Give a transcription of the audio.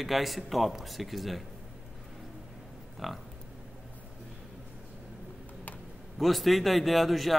Pegar esse tópico, se você quiser. Tá? Gostei da ideia do GH.